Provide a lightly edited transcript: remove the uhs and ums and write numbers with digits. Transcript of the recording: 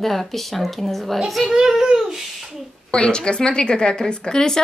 Да, песчанки называются. Это не мыши. Олечка, смотри, какая крыска. Крыса.